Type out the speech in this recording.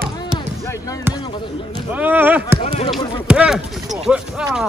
야, 14명 가서.